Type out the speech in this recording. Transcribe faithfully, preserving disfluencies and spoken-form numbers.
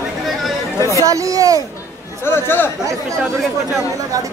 चलिए. चलो चलो. गाड़ी.